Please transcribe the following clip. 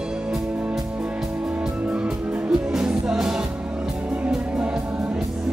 Y ella está y me acaricia.